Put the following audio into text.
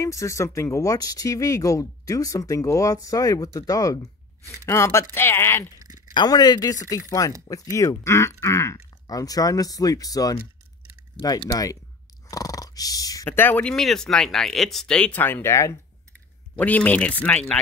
Games or something. Go watch TV. Go do something. Go outside with the dog. Oh, but Dad, I wanted to do something fun with you. I'm trying to sleep, son. Night night. But Dad, what do you mean it's night night? It's daytime, Dad. What do you mean it's night night?